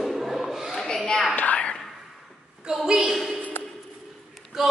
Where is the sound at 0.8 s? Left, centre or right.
Centre.